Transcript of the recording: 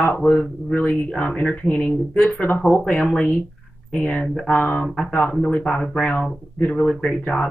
Was really entertaining, good for the whole family. And I thought Millie Bobby Brown did a really great job.